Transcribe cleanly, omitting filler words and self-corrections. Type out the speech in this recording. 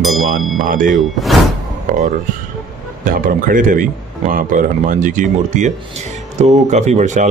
भगवान महादेव। और जहाँ पर हम खड़े थे अभी वहाँ पर हनुमान जी की मूर्ति है। तो काफ़ी विशाल।